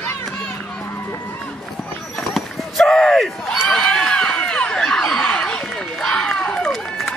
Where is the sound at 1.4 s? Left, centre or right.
Centre.